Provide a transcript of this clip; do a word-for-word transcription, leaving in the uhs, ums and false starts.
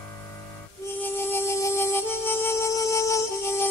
(no speech)